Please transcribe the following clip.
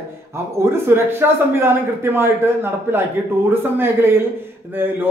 ഒരു സുരക്ഷാ സംവിധാനം കൃത്യമായിട്ട് നടപ്പിലാക്കി ടൂറിസം മേഖലയിൽ.